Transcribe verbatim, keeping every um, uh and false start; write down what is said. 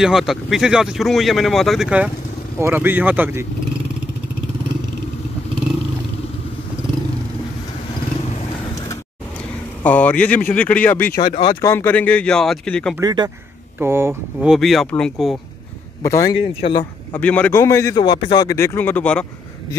यहाँ तक, पीछे जहाँ से शुरू हुई है मैंने वहाँ तक दिखाया और अभी यहाँ तक जी। और ये जी मशीनरी खड़ी है, अभी शायद आज काम करेंगे या आज के लिए कंप्लीट है तो वो भी आप लोगों को बताएंगे इंशाल्लाह। अभी हमारे गांव में है जी, तो वापस आके देख लूँगा दोबारा।